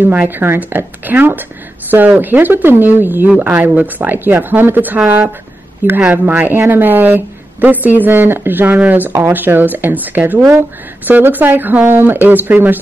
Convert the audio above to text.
My current account. So here's what the new UI looks like. You have home at the top, you have MyAnime, this season, genres, all shows, and schedule. So it looks like home is pretty much